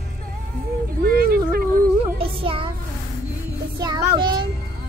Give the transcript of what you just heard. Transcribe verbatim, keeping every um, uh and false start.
Is jou, is jouw Boat.